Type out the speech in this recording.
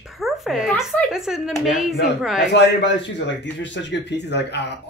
Perfect. That's an amazing price. That's why I didn't buy the shoes. I was like, these are such good pieces. Like,